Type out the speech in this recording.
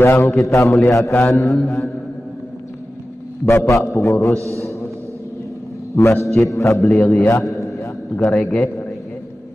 Yang kita muliakan Bapak Pengurus Masjid Tablighiyah Geregeh.